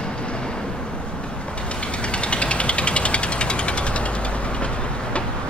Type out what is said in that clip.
(no speech)